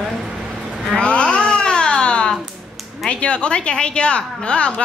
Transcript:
Đó. Hay chưa? Cô thấy chơi hay chưa? Nữa không?